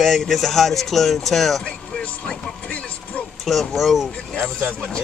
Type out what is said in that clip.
Bag. This the hottest club in town. Club Road. Advertising.